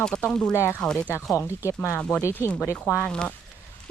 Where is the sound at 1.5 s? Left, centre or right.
Left.